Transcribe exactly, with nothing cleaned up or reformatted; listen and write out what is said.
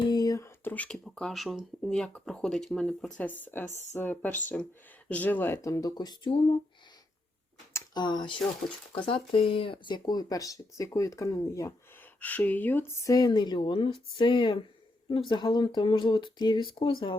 І трошки покажу, як проходить у мене процес з першим жилетом до костюму. Що я хочу показати, з якої першої, з якої тканини я шию. Це нейлон, це, ну, загалом, то, можливо, тут є віскоза,